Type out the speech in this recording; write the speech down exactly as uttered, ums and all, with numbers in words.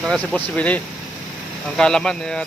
Na si Boss Willie. Ang kalaman, eh,